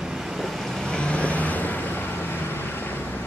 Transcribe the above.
(no speech)